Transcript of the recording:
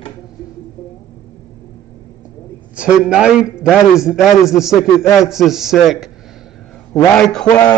Tonight, that is the sickest. That's just sick. Ryquell.